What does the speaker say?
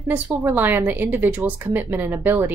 Will rely on the individual's commitment and ability.